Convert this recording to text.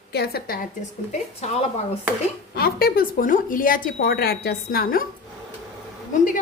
కేసరి తయారు చేసుకుంటే చాలా బాగా వస్తుంది. Half table spoon elaichi powder add చేస్తున్నాను. ముందుగా